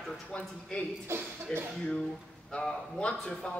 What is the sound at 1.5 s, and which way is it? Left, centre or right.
A man's voice, centre.